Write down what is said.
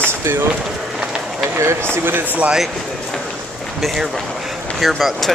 Field right here. See what it's like. Been here about.